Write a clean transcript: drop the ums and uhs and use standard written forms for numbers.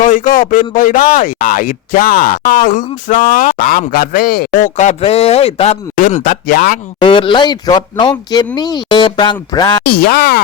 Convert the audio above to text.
ก็เป็นไปได้ อย่าอิจฉา อย่าหึงสา ตามกระแส เกาะกระแสให้ทัน เดินตัดยาง เปิดไลฟ์สดน้องเจนนี่ ปรางพรายา